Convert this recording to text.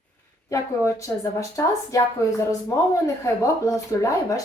Дякую, отче, за ваш час, дякую за розмову. Нехай Бог благословляє ваші.